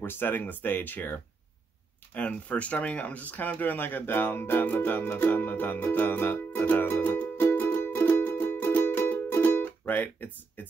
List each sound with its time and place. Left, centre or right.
0.0 s speech: left